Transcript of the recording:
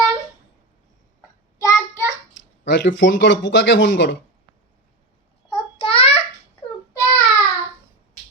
আর একটু ফোন করো, পোকাকে ফোন করো।